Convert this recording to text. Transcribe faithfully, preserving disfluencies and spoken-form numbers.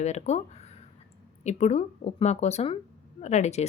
వరకు. ఇప్పుడు ఉప్మా కోసం రెడీ చేస్తాను.